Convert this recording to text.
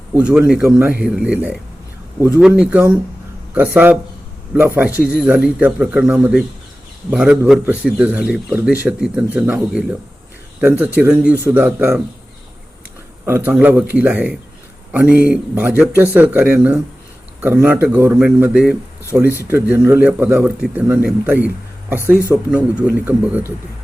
उज्ज्वल निकमना हेरलेलं आहे. उज्ज्वल निकम कसाबला फाशी जी झाली त्या प्रकरणामध्ये भारतभर प्रसिद्ध झाले, परदेशातही त्यांचं नाव गेलं. त्यांचा चिरंजीवसुद्धा आता चांगला वकील आहे आणि भाजपच्या सहकार्यानं कर्नाटक गव्हर्नमेंटमध्ये सॉलिसिटर जनरल या पदावरती त्यांना नेमता येईल असंही स्वप्न उज्ज्वल निकम बघत होते.